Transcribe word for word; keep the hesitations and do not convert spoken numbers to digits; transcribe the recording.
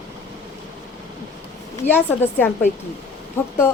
या सदस्यांपैकी फक्त.